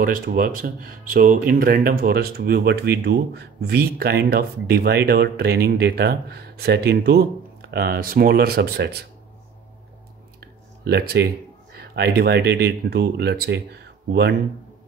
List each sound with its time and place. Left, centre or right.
0.0 s speech: right
10.4 s a sound: right
11.7 s speech: right